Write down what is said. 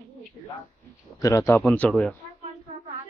तर आता आपण चढूया.